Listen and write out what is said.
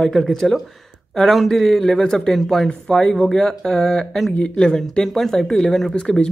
By करके चलो। Around the levels of 10.5 हो गया and 11, 10.5 to 11 rupees के बीच।